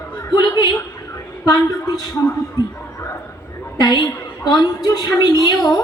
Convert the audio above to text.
হলো কি পাণ্ডবদের সম্পত্তি, তাই পঞ্চস্বামী নিয়েও।